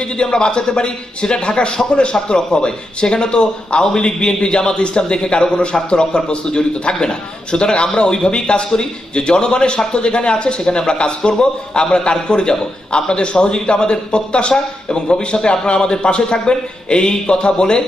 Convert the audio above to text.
যদি আমরা বাঁচাতে পারি, সেটা ঢাকার সকলের স্বার্থ রক্ষা হবে। সেখানে তো আওয়ামী লীগ, বিএনপি, জামাত ইসলাম দেখে কারো কোনো স্বার্থ রক্ষার প্রশ্ন জড়িত থাকবে না। সুতরাং আমরা ওইভাবেই কাজ করি যে জনগণের স্বার্থ যেখানে আছে সেখানে আমরা কাজ করব, আমরা কাজ করে যাব। আপনাদের সহযোগিতা আমাদের প্রত্যাশা এবং ভবিষ্যতে আপনারা আমাদের পাশে থাকবেন, এই কথা বলে।